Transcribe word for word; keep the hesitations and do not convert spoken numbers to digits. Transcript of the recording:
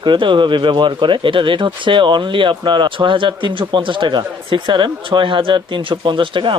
করে দেয়, ওইভাবে ব্যবহার করে। এটা রেট হচ্ছে অনলি আপনার ছয় হাজার তিনশো পঞ্চাশ টাকা, সিক্স আর এম ছয় হাজার তিনশো পঞ্চাশ টাকা।